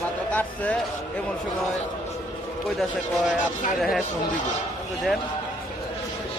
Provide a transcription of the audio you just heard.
মাত্র কাটছে, এমন সময় কইতাছে, কয় আপনার হ্যাঁ ফোন দিব, তো দেন।